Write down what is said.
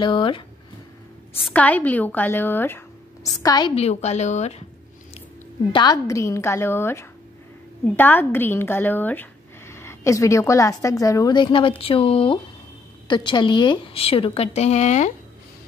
Sky blue colour, sky blue colour, dark green colour, dark green colour. इस video को last तक ज़रूर देखना बच्चों। तो चलिए शुरू करते हैं।